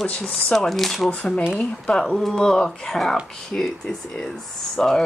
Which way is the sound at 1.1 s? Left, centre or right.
Left.